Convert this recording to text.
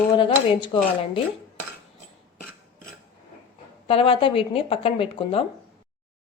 దూరగా వేయించుకోవాలండి. తర్వాత వీటిని పక్కన పెట్టుకుందాం.